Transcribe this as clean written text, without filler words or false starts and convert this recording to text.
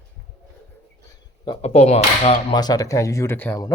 အပေါ်မှာကမာရှာတစ်ခန်းရိုးရိုးတစ်ခန်းပေါ့နော်။